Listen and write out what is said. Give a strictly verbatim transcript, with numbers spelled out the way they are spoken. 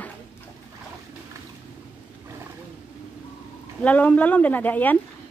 Lalom-lalom din na diyan.